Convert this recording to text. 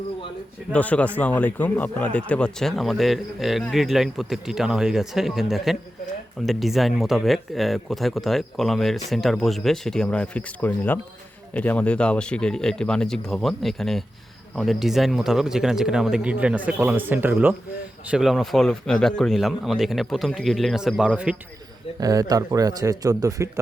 দর্শক আসসালামু আলাইকুম। আপনারা দেখতে পাচ্ছেন আমাদের গ্রিড লাইন প্রত্যেকটি টানা হয়ে গেছে। এখানে দেখেন আমাদের ডিজাইন মোতাবেক কোথায় কোথায় কলামের সেন্টার বসবে সেটি আমরা ফিক্সড করে নিলাম। এটি আমাদের আবাসিক একটি বাণিজ্যিক ভবন। এখানে আমাদের ডিজাইন মোতাবেক যেখানে যেখানে আমাদের গ্রিড লাইন আছে কলামের সেন্টারগুলো সেগুলো আমরা ফলো ব্যাক করে নিলাম। আমাদের এখানে প্রথমটি গ্রিড লাইন আছে 12 ফিট, তারপরে আছে 14 ফিট।